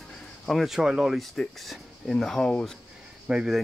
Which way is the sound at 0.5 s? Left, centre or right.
Centre.